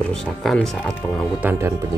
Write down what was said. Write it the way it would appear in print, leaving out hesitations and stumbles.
Kerusakan saat pengangkutan dan penyimpanan.